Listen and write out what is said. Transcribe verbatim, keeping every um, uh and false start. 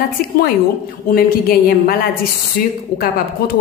Fanatik mwen yo, ou menm ki genyen maladi sik, ou kapab kontwole.